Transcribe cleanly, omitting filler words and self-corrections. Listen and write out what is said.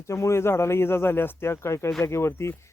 त्याच्यामुळे झाडाला इजा झाल्या असत्या काही काही जागेवरती.